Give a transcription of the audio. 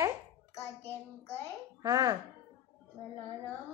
हाँ।